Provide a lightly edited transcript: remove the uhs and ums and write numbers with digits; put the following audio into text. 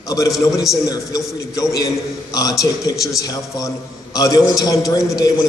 But if nobody's in there, feel free to go in, take pictures, have fun. The only time during the day when